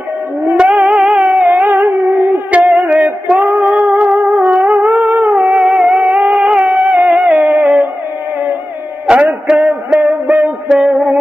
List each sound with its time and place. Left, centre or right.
0.7 s music: right
1.0 s a sound: right
2.9 s female singing: right
3.3 s music: right
3.6 s music: right
9.1 s a sound: centre
9.5 s music: centre
9.9 s music: right